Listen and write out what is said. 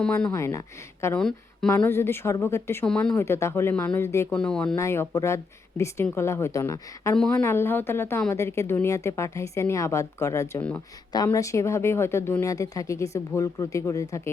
সমান হয় না। কারণ মানুষ যদি সর্বক্ষেত্রে সমান হইতো তাহলে মানুষ দিয়ে কোনো অন্যায় অপরাধ বিশৃঙ্খলা হইতো না। আর মহান আল্লাহ তাআলা তো আমাদেরকে দুনিয়াতে পাঠাইছেনই আবাদ করার জন্য। তো আমরা সেভাবেই হয়তো দুনিয়াতে থাকি, কিছু ভুল ত্রুটি করে থাকি।